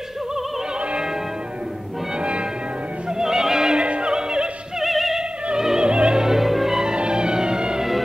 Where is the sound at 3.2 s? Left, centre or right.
Centre.